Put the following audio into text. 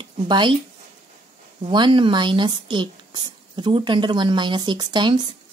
By 1 minus x, root under 1 minus x times.